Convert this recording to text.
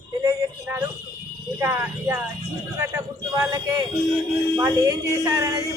తెలియజేస్తున్నారు. ఇక చీపురుగడ్డ గుర్తు వాళ్ళకే వాళ్ళు ఏం చేశారనేది.